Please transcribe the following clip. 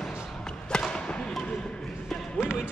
我以为。